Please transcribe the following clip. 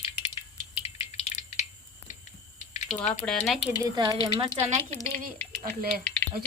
તો આપણે નાખી દીધા, હવે મરચાં નાખી દેવી એટલે હજુ.